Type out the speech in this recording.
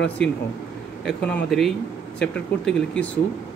চিহ্ন। এখন আমাদের এই চ্যাপ্টার করতে গেলে কিছু